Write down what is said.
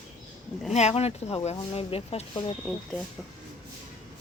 না, এখন একটু থাকবো, এখন ওই ব্রেকফাস্ট করে একটু। দেখো।